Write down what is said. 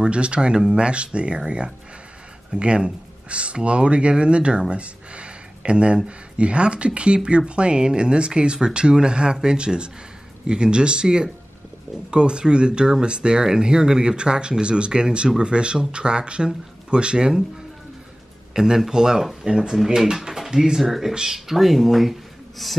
We're just trying to mesh the area. Again, slow to get it in the dermis. And then you have to keep your plane, in this case, for 2.5 inches. You can just see it go through the dermis there. And here I'm going to give traction because it was getting superficial. Traction, push in, and then pull out, and it's engaged. These are extremely simple.